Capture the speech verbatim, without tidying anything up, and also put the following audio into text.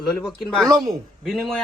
Lollipop কিনবা? লমু। বিনিময়ে।